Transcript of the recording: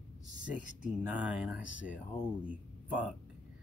69. I said, holy fuck.